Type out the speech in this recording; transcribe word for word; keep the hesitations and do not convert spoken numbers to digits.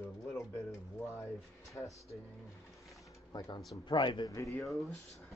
A little bit of live testing, like on some private videos.